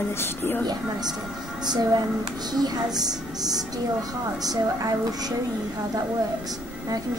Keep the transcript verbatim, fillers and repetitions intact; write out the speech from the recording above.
Steel. Yeah, Man of Steel. So um, he has steel heart, so I will show you how that works. Now I can